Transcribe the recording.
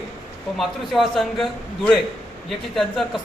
व मातृसेवा संघ धुळे, जे की त्यांचा.